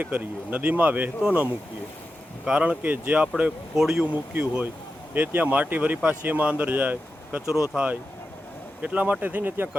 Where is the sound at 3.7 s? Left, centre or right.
Centre.